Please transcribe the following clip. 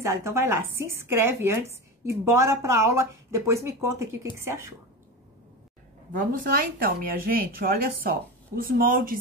Então vai lá, se inscreve antes e bora pra aula. Depois me conta aqui o que que você achou. Vamos lá então, minha gente, olha só. Os moldes.